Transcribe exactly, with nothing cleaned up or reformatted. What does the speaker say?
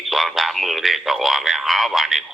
สองสามมือเลขก็ออกแล้วเอาบาดนี้